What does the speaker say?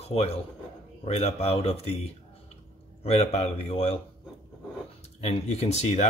Coil right up out of the oil. And you can see that.